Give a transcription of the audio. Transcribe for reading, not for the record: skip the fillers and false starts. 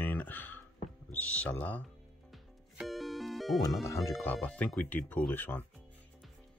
Salah. Oh, another 100 Club. I think we did pull this one.